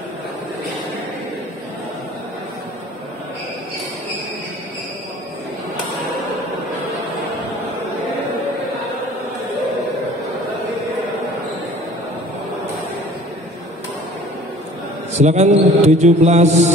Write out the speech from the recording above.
Silakan 17.